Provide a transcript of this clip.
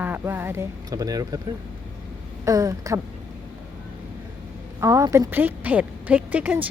Vad är det? Habanero pepper? เออครับอ๋อ เป็นพริกเผ็ด พริกที่ขึ้น